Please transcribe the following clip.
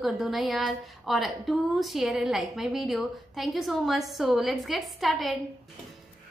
कर दो ना यार, और do share and like my video. Thank you so much. So let's get started.